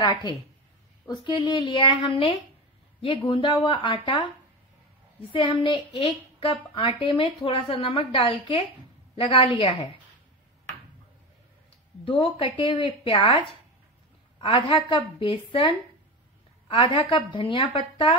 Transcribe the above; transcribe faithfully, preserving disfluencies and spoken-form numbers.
पराठे। उसके लिए लिया है हमने ये गूंदा हुआ आटा, जिसे हमने एक कप आटे में थोड़ा सा नमक डाल के लगा लिया है। दो कटे हुए प्याज, आधा कप बेसन, आधा कप धनिया पत्ता।